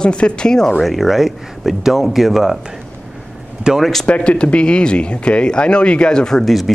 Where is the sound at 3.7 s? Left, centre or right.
Centre.